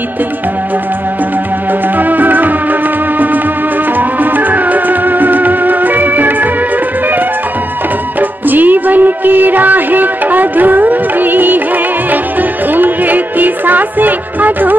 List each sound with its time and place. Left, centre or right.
2.0 s music: right
4.2 s music: right
8.2 s music: right